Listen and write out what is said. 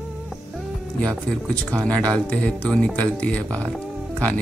या फिर कुछ खाना डालते हैं तो निकलती है बाहर खाने।